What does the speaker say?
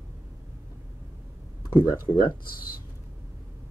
Congrats, congrats.